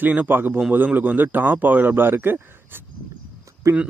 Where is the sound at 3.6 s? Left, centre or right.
Right.